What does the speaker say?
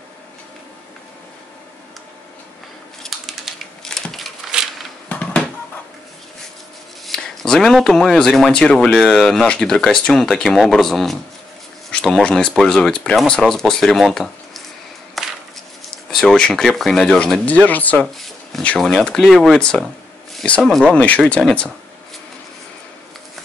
За минуту мы заремонтировали наш гидрокостюм таким образом, что можно использовать прямо сразу после ремонта. Все очень крепко и надежно держится, ничего не отклеивается и самое главное, еще и тянется.